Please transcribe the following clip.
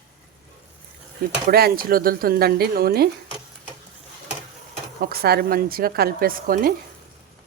ఇప్పుడే అంచులు వదులుతుందండి నూనె. ఒకసారి మంచిగా కలిపేసుకొని.